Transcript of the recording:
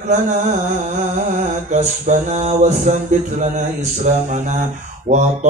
Lana kasbana wa tsabbit lana islamana wa.